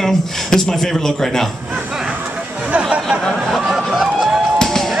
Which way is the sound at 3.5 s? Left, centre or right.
Centre.